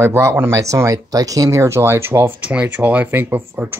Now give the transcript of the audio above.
I brought one of my, some of my, I came here July 12th, 2012, I think, or